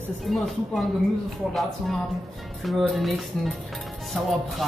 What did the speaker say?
Es ist immer super, ein Gemüsefond da zu haben für den nächsten Sauerbraten.